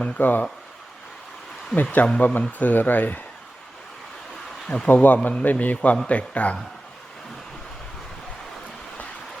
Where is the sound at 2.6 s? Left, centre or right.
Left.